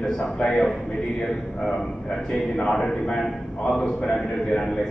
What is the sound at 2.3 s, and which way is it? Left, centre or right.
A man's voice, centre.